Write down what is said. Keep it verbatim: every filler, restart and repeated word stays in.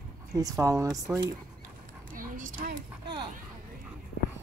He's falling asleep. I'm just tired.